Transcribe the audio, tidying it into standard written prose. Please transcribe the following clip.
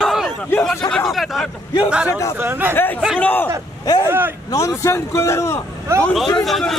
You shut up! You shut up! এই শোনো, এই ননসেন্স করো না, ননসেন্স।